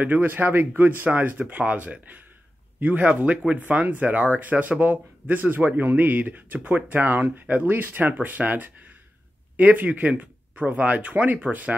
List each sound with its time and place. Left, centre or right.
0.0 s speech: right